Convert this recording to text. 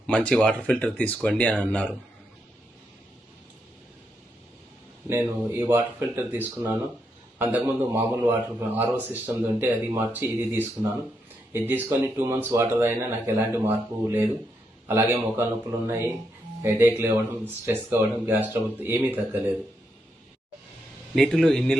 మంచి water filter తీసుకోండి అని అన్నారు. నేను ఈ వాటర్ ఫిల్టర్ తీసుకున్నాను. అంతకుముందు మామూలు water RO system ఉంటే అది మార్చి ఇది తీసుకున్నాను. ఇది తీసుకొని 2 మంత్స్ వాటర్ అయినా నాకు ఎలాంటి మార్పు లేదు. అలాగే మోకాలు నొప్పులు ఉన్నాయి, హెడేక్ లేవడం, స్ట్రెస్ కావడం, గ్యాస్ ట్రబుల్ ఏమీ తగ్గలేదు. నీటిలో ఎన్ని